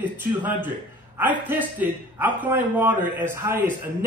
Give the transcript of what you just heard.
to 200. I've tested alkaline water as high as a